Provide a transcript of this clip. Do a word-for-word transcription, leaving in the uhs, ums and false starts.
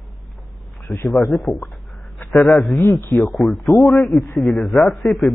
Что очень важный пункт. Второразвитие культуры и цивилизации.